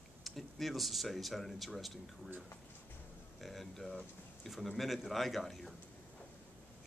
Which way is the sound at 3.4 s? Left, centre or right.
Centre.